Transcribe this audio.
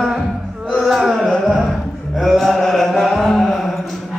La la la la la la la.